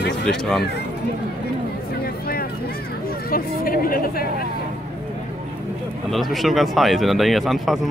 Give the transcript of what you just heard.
Bist du dicht dran. Und das ist bestimmt ganz heiß, wenn dann da das anfassen.